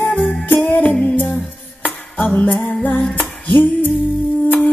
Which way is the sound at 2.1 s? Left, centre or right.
Left.